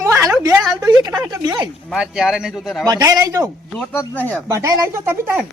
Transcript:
હું હાલો બે હાલ તો એક ના બે. મારે ત્યારે નહીં જોતા ને હવે. બધાય લઈ જાઉં. જોતો જ નહીં હવે. બધાય લઈ જાઓ તમે તાર.